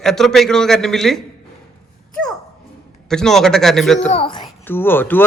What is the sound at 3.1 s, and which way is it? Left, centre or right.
A man's voice, centre.